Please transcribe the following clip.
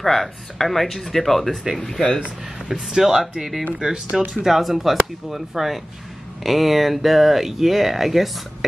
Pressed. I might just dip out this thing because it's still updating. There's still 2,000 plus people in front, and yeah, I guess